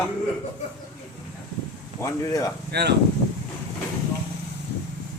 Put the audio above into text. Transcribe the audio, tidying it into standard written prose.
ม่วนอยู่เด้อล่ะ แม่นบ่